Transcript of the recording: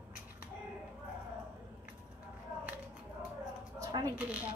Trying to get it out.